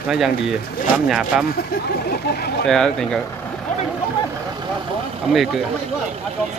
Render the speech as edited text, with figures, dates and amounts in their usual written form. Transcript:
มาอย่างดีปั๊มหญ้าปั๊ม แต่นี่ก็ อเมริกา